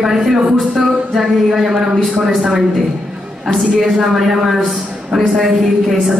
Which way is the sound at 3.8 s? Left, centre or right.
Centre.